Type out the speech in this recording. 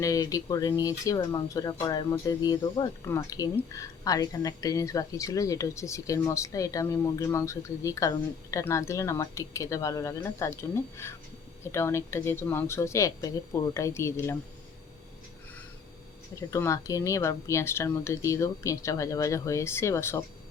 Ready করে নিয়েছি। এবার মাংসটা কড়াইয়ের মধ্যে দিয়ে দেবো, একটু মাখিয়ে নিই। আর এখানে একটা জিনিস বাকি ছিল, যেটা হচ্ছে চিকেন মশলা। এটা আমি মুরগির মাংসতে দিই, কারণ এটা না দিলে না আমার ঠিক খেতে ভালো লাগে না, তার জন্যে এটা অনেকটা যেহেতু মাংস আছে এক প্যাকেট পুরোটাই দিয়ে দিলাম। এটা একটু মাখিয়ে নিয়ে এবার পেঁয়াজটার মধ্যে দিয়ে দেবো। পেঁয়াজটা ভাজা ভাজা হয়ে এসছে। এবার সব